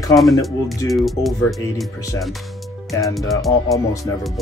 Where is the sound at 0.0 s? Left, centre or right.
Centre.